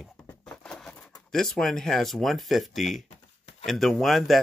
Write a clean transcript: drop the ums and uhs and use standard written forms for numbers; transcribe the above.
This one has 150, and the one that